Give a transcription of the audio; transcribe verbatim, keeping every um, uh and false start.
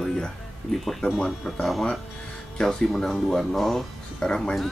Ya, di pertemuan pertama Chelsea menang dua nol, sekarang main di